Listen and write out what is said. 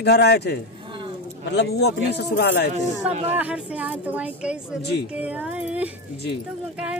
घर आए थे, मतलब वो अपनी ससुराल आए थे। सब बाहर से आए तो वहीं कैसे जी। के आए। जी। तो वो कहे।